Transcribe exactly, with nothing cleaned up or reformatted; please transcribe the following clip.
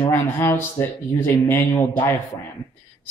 Around the house that use a manual diaphragm.